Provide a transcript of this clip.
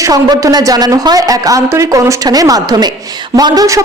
সংবর্ধনা জানানো হয় এক আন্তরিক অনুষ্ঠানের মাধ্যমে। মণ্ডল।